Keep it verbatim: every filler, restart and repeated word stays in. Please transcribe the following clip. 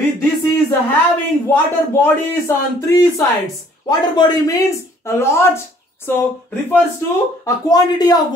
This is having water bodies on three sides. Water body means a large, so refers to a quantity of.